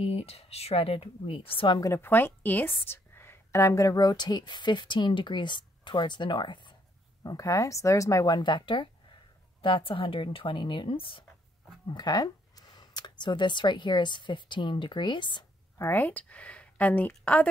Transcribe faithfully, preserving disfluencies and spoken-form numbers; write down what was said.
Shredded wheat. So I'm gonna point east and I'm gonna rotate fifteen degrees towards the north. Okay, so there's my one vector. That's a hundred and twenty newtons. Okay, so this right here is fifteen degrees. All right, and the other